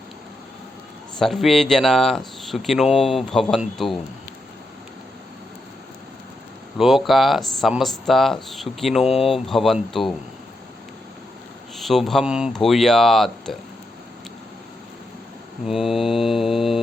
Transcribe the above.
Survey జనా సుఖినో భవంతు. లోకా సమస్త సుఖినో భవంతు. శుభం భూయాత్.